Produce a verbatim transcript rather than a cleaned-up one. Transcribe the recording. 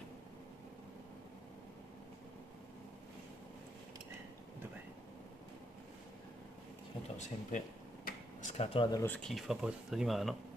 Dov'è? Ho sempre la scatola dello schifo a portata di mano.